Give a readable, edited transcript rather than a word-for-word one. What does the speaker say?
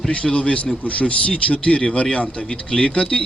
Прийшли до висновку, що всі чотири варіанти відкликати.